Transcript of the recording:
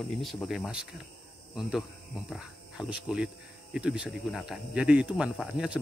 Ini sebagai masker untuk memperhalus kulit, itu bisa digunakan. Jadi itu manfaatnya.